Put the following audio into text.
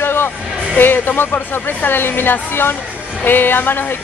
Luego tomó por sorpresa la eliminación a manos de